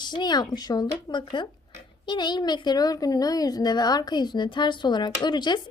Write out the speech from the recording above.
Şimdi yapmış olduk. Bakın. Yine ilmekleri örgünün ön yüzünde ve arka yüzünde ters olarak öreceğiz.